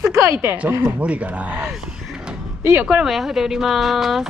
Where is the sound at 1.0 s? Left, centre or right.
Right.